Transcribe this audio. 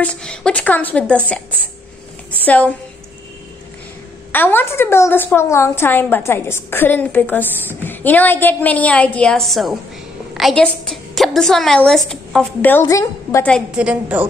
Which comes with the sets. So I wanted to build this for a long time, but I just couldn't because, you know, I get many ideas, so I just kept this on my list of building, but I didn't build.